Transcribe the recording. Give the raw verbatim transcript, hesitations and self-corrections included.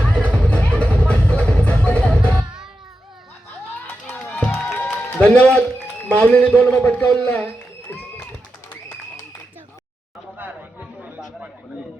धन्यवाद. माऊलीने दोन नंबर पटकावलेला आहे.